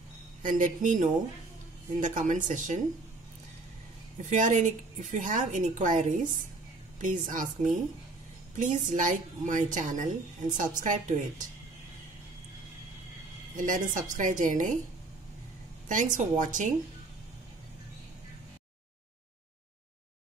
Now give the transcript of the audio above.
and let me know in the comment section. If you have any queries, please ask me. Please like my channel and subscribe to it. എല്ലാവരും subscribe ചെയ്യണേ. Thanks for watching.